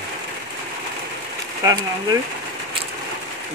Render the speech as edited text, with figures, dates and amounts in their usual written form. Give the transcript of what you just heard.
Kang angel.